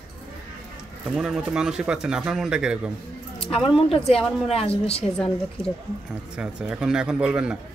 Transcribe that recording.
তো মনের মতো মানুষই পাচ্ছেন না, আপনার মনটা কিরকম? আমার মনটা যে আমার মনে আসবে সে জানবে কিরকম। আচ্ছা আচ্ছা, এখন এখন বলবেন না?